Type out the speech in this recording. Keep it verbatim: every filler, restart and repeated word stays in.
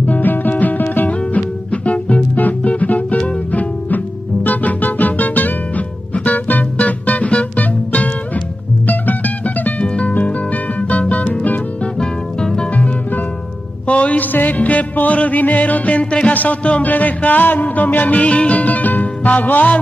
Hoy sé que por dinero te entregas a otro hombre dejándome a mí.